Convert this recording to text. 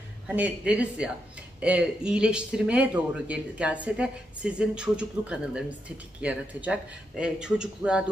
Hani deriz ya, iyileştirmeye doğru gelse de sizin çocukluk anılarınız tetik yaratacak. Çocukluğa